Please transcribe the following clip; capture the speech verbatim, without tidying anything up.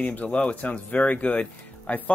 Mediums to low. It sounds very good. I find